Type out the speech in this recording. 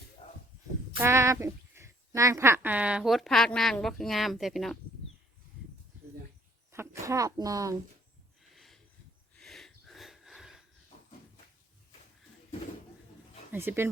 ป้านางพระโฮดภาคนางบ่คืองามแต่พี่น้อง ผักคาดนาง อันสิเป็น